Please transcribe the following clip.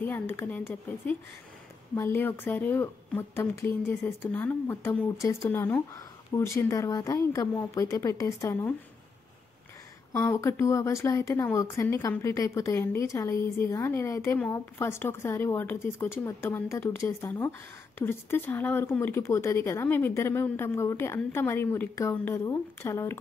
అందుకని అని చెప్పేసి మళ్ళీ ఒకసారి మొత్తం క్లీన్ చేసేస్తున్నాను, మొత్తం ఊడ్చేస్తున్నాను. ఊడ్చిన తర్వాత ఇంకా మాప్ అయితే పెట్టేస్తాను. ఒక 2 అవర్స్లో అయితే నా వర్క్స్ అన్నీ కంప్లీట్ అయిపోతాయండి చాలా ఈజీగా. నేనైతే మాప్ ఫస్ట్ ఒకసారి వాటర్ తీసుకొచ్చి మొత్తం అంతా తుడిచేస్తాను. తుడిచితే చాలా వరకు మురికిపోతుంది కదా, మేము ఇద్దరమే ఉంటాం కాబట్టి అంత మరీ మురికిగా ఉండదు, చాలా వరకు.